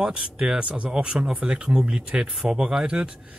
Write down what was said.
Der ist also auch schon auf Elektromobilität vorbereitet.